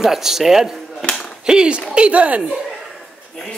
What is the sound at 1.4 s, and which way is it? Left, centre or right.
Speech, centre.